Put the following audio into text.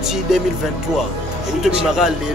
Ti 2023 tobimaka lelo.